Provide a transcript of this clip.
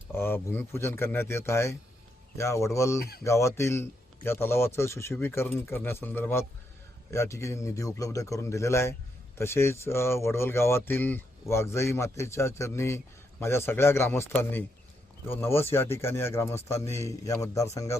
भूमिपूजन करण्यात येत आहे. या वडवल गावातील या तलावाचं सुशोभीकरण करण्यासंदर्भात या ठिकाणी निधी उपलब्ध करून दिलेला आहे. तसेच वडवल गावातील वाघजाई मातेच्या चरणी माझ्या सगळ्या ग्रामस्थांनी जो नवस या ठिकाणी या ग्रामस्थांनी या मतदारसंघात.